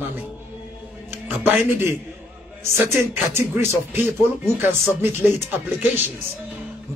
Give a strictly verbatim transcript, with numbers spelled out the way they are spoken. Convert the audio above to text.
Me aban ne de certain categories of people who can submit late applications.